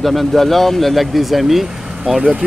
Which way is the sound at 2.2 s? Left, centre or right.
Right.